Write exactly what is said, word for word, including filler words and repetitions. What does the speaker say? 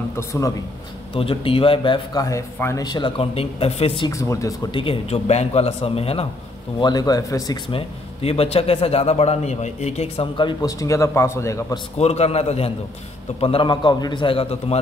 तो सुनो अभी, तो जो टी वाई बैफ का है financial accounting F A six बोलते हैं इसको, ठीक है, जो बैंक वाला सम है ना, तो वो वाले को F A six में। तो ये बच्चा कैसा ज़्यादा बड़ा नहीं है भाई, एक एक सम का भी पोस्टिंग किया तो पास हो जाएगा, पर स्कोर करना है तो ध्यान दो। तो पंद्रह मार्क का ऑब्जेक्टिव आएगा, तो तुम्हारे।